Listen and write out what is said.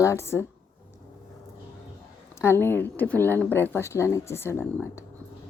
Salads అన్నీ టిఫిన్లని బ్రేక్ఫాస్ట్లని ఇచ్చేసాడు అనమాట.